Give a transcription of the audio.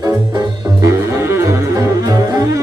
(no speech)